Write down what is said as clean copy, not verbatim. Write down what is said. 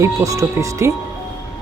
এই পোস্ট অফিসটি।